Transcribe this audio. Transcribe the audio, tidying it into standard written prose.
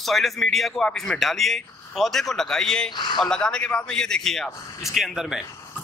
सॉइलस media को आप इसमें डालिए, पौधे को लगाइए और लगाने के बाद में ये देखिए आप इसके अंदर में।